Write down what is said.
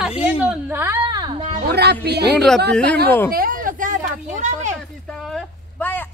Haciendo nada. Un rapidín. Un rapidín. O sea, apúrame. Vaya.